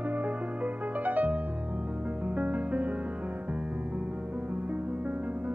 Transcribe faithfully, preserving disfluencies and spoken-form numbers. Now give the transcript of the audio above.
(no speech)